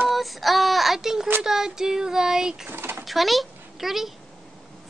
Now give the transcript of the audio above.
I think we're gonna do like 20, 30.